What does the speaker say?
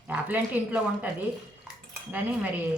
Apple అంటే ఇంట్లో ఉంటుంది కానీ మరి.